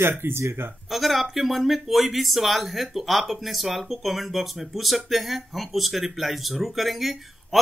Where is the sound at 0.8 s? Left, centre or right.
Centre.